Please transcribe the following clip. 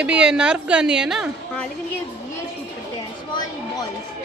भी ये नर्फ गन ही है ना? हाँ, लेकिन ये शूट करते हैं स्मॉल बॉल्स।